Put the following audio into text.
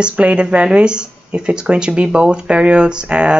Display the values, if it's going to be both periods,